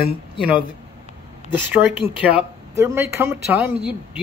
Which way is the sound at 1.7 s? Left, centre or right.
Centre.